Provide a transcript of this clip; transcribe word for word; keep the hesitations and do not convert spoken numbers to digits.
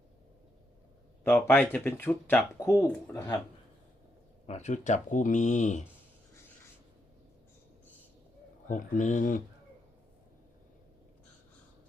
ต่อไปจะเป็นชุดจับคู่นะครับ ชุดจับคู่มี หกหนึ่ง